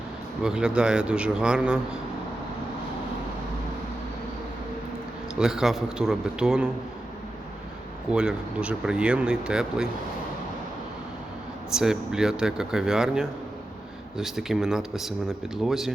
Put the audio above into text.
Виглядає дуже гарно. Легка фактура бетону. Колір дуже приємний, теплий. Це бібліотека-кав'ярня з ось такими надписами на підлозі.